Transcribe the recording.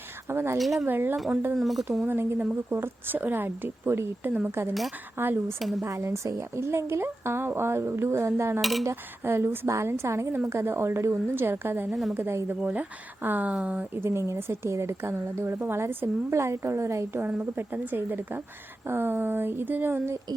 അപ്പോൾ നല്ല വെള്ളം ഉണ്ടെന്ന് നമുക്ക് തോന്നണമെങ്കിൽ നമുക്ക് കുറച്ച് ഒരു അരിപ്പൊടി ഇട്ട് നമുക്കതിന്റെ ആ ലൂസ് ഒന്ന് ബാലൻസ് ചെയ്യാം. ഇല്ലെങ്കിൽ എന്താണ് അതിന്റെ ലൂസ് ബാലൻസ് ആണെങ്കിൽ നമുക്കത് ഓൾറെഡി ഒന്നും ചേർക്കാതെ തന്നെ നമുക്കിത് ഇതുപോലെ ഇതിനിങ്ങനെ സെറ്റ് ചെയ്തെടുക്കുക എന്നുള്ളതേ ഉള്ളൂ. അപ്പോൾ വളരെ സിമ്പിളായിട്ടുള്ള ഒരു ഐറ്റമാണ്, നമുക്ക് പെട്ടെന്ന് ചെയ്തെടുക്കാം. ഇതിനൊന്ന്.